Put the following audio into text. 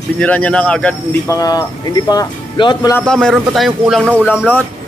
Binira niya na agad, hindi pa nga. Lot, wala pa, mayroon pa tayong kulang na ulam, Lot.